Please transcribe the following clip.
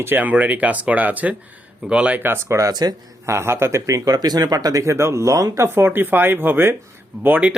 নিচে এমব্রয়ডারি কাজ করা আছে, গলায় কাজ করা আছে, হ্যাঁ, হাতাতে প্রিন্ট করা। পিছনের পাটটা দেখে দাও। লংটা 45 হবে, বডিটা।